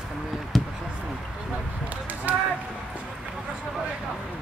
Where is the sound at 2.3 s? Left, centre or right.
Right.